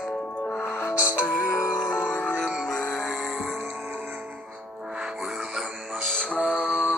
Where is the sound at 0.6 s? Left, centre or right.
Left.